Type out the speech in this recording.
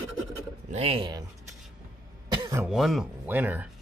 Man. One winner.